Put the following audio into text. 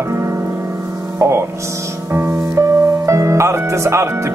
Ars. Artes arte.